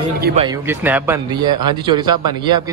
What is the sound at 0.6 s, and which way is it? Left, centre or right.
A man's voice, centre.